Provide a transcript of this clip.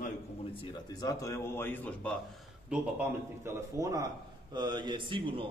Znaju komunicirati. Zato evo ova izložba Doba pametnih telefona je sigurno.